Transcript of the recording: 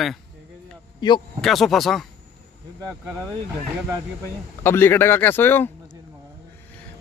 यो कैसो फंसा? अब लिकड़ेगा कैसो यो?